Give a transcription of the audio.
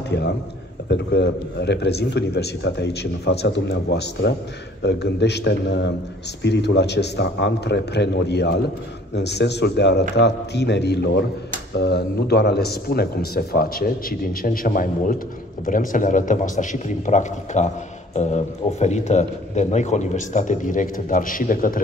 Pentru că reprezint universitatea aici în fața dumneavoastră, gândește în spiritul acesta antreprenorial, în sensul de a arăta tinerilor, nu doar a le spune cum se face, ci din ce în ce mai mult vrem să le arătăm asta și prin practica oferită de noi ca universitate direct, dar și de către